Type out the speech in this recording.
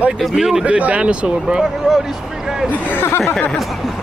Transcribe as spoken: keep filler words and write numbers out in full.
It's me and a good dinosaur, bro. Fucking roll these freak ass.